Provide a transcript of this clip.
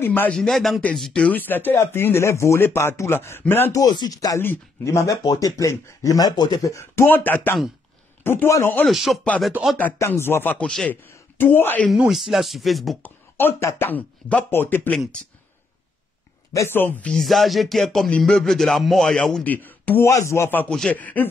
Imaginaire dans tes utérus, là, tu as fini de les voler partout là. Maintenant, toi aussi, tu t'allies. Il m'avait porté plainte. Il m'avait porté plainte. Toi, on t'attend. Pour toi, non, on ne chauffe pas avec toi. On t'attend, Zouafa Coché. Toi et nous ici, là, sur Facebook, on t'attend. Va porter plainte. Mais son visage qui est comme l'immeuble de la mort à Yaoundé. Toi, Zouafa Coché.